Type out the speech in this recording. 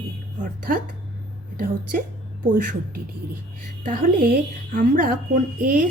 অর্থাৎ এটা হচ্ছে 65 ডিগ্রি। তাহলে আমরা কোণ এ।